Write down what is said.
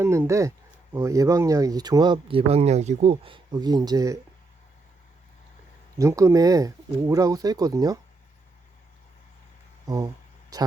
했는데 예방약, 종합 예방약이고 여기 이제 눈금에 5라고 써 있거든요.